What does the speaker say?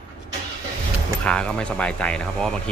ลูกค้าก็ไม่สบายใจนะครับ เพราะว่าบางที